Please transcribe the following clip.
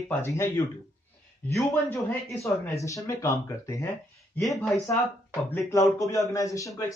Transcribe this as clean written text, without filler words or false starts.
पाजी है U2। U1 जो है इस ऑर्गेनाइजेशन में काम करते हैं। ये भाई साहब पब्लिक क्लाउड को भी ऑर्गेनाइजेशन को।